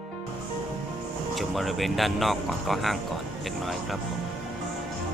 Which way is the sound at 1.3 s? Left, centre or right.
Centre.